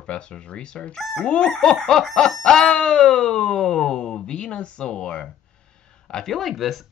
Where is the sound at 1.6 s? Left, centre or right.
Centre.